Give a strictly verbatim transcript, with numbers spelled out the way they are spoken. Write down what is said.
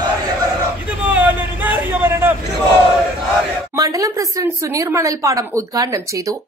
ഇതുപോലൊരു നാറിയ ഭരണം. മണ്ഡലം പ്രസിഡന്റ് സുനീർ മണൽപ്പാടം ഉദ്ഘാടനം ചെയ്തു.